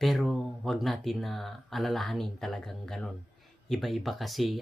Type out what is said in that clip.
Pero wag natin na alalahanin talagang ganun. Iba-iba kasi.